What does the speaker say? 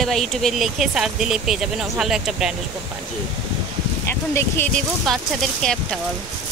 বা ইউটিউবে লিখে সার্চ দিলে পেয়ে যাবেন, ভালো একটা ব্র্যান্ডের কোম্পানি। এখন দেখিয়ে দিব বাচ্চাদের ক্যাপ টাওয়াল।